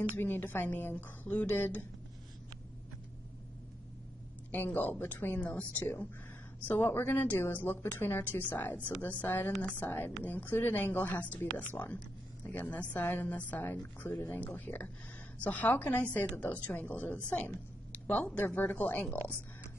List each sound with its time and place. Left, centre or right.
0.0 s a woman's voice: left
4.7 s a woman's voice: left